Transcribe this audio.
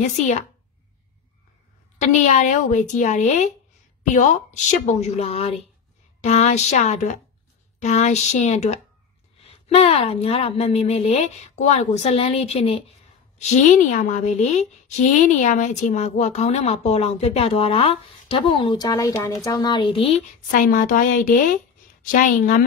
မျက်စိကတနေရာတည်းကိုပဲကြည့်ရတယ်။ပြီးတော့ရှစ်ပုံယူလာရတယ်။ဒါရှာအတွက်ဒါရှင်းအတွက်မှတ်ရတာများတာမှန်ပေမဲ့လေကိုကကိုဇလန်းလေးဖြစ်နေရေးနေရမှာပဲလေ။ရေးနေရမယ့်အချိန်မှာကိုကခေါင်းထဲမှာပေါ်လောင်ပြပြသွားတာ။ဓာတ်ပုံလို့ကြားလိုက်တာနဲ့ကျောင်းသားတွေဒီဆိုင်မှာသွားရိုက်တယ်။ရိုက်ရင်9